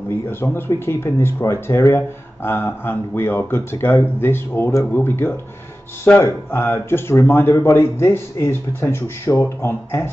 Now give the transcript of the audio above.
As long as we keep in this criteria and we are good to go, this order will be good. So just to remind everybody, this is potential short on